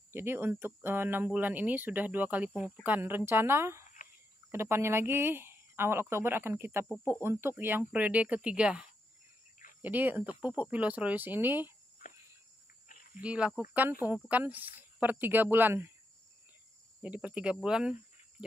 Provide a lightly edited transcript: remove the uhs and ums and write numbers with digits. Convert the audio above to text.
Jadi untuk 6 bulan ini sudah 2 kali pemupukan. Rencana kedepannya lagi awal Oktober akan kita pupuk untuk yang periode ketiga. Jadi untuk pupuk Pilosoruleus ini dilakukan pemupukan per 3 bulan. Jadi per 3 bulan.